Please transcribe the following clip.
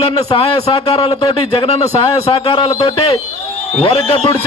సహాయ సహకారాలతోటి, జగనన్న సహాయ సహకారాలతోటి వరికపూడి.